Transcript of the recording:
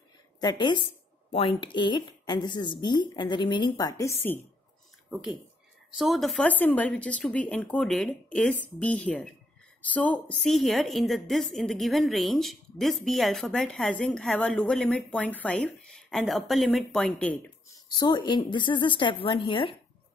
that is 0.8, and this is B, and the remaining part is C. Okay, so the first symbol which is to be encoded is B here. So see here in the given range, this B alphabet have a lower limit 0.5 and the upper limit 0.8. So in this is the step 1 here.